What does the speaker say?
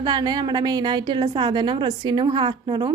അതാണ് നമ്മുടെ മെയിനായിട്ടുള്ള സാധനം, റെസിനും ഹാർട്ട്നറും.